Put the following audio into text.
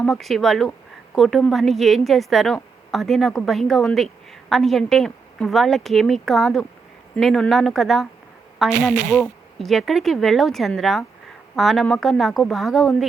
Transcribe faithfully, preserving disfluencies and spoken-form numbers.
కామాక్షి వాళ్ళు కుటుంబాన్ని ఏం చేస్తారో అదే నాకు భయంగా ఉంది అని అంటే, వాళ్ళకేమీ కాదు, నేనున్నాను కదా, అయినా నువ్వు ఎక్కడికి వెళ్ళవు చంద్ర, ఆ నమ్మకం నాకు బాగా ఉంది.